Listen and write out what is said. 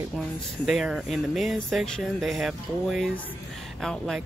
Ones. They are in the men's section. They have boys out like